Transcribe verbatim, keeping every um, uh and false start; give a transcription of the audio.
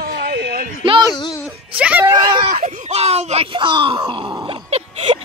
No! Chad! Oh my god!